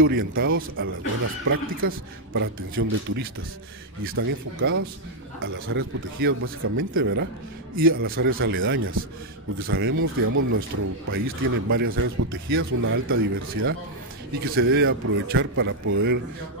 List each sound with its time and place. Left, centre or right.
0.0 s speech: right